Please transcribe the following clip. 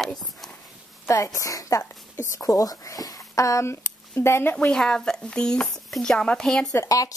But that is cool. Then we have these pajama pants that